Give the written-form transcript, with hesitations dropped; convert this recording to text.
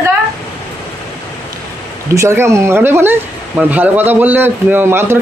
দু চার মারবে মানে? মানে ভালো কথা বললে মারধর।